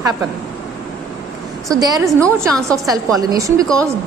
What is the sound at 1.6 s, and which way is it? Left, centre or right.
Speech, centre.